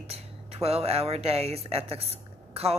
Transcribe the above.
12-hour days at the call